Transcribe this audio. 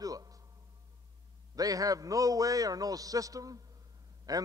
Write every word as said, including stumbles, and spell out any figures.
Do it. They have no way or no system, and